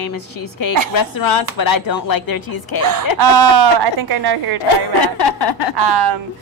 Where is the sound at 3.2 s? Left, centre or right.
Right.